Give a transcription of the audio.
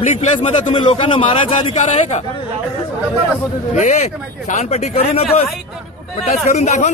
Public place मध्ये तुम्ही लोकांना मारायचा अधिकार आहे का? ए, शानपट्टी करू नकोस. टच करून दाखव.